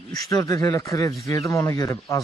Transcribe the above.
3-4 il elə kredit verdim, ona görə az.